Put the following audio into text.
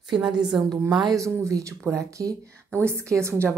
Finalizando mais um vídeo por aqui, não esqueçam de